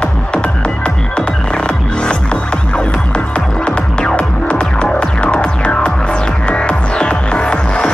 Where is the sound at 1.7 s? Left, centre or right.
Left.